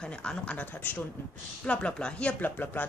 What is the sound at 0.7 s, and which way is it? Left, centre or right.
Speech, left.